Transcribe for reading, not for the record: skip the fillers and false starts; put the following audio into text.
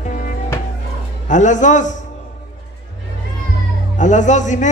A las 2. A las 2:30.